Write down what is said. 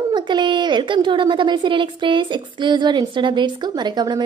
மக்களே, welcome to நம்ம Tamil serial express. Exclusive and instant அப்டேட்ஸ்க்கு மறக்காம நம்ம